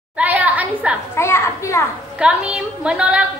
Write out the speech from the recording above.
Saya Anissa. Saya Abdillah. Kami menolak.